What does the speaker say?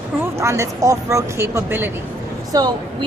Improved on this off-road capability. So we